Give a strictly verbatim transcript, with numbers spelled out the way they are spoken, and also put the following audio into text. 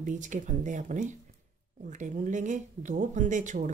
बीच के फंदे अपने उल्टे बुन लेंगे, दो फंदे छोड़।